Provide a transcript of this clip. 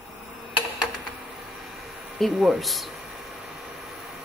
It was.